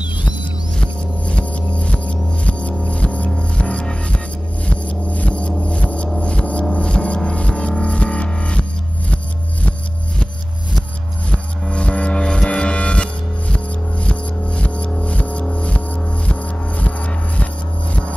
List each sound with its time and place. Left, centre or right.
0.7 s music: left
4.6 s gong: left
7.2 s music: left
11.6 s music: left